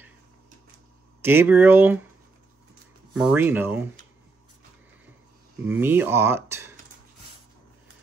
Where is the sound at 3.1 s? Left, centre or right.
Centre.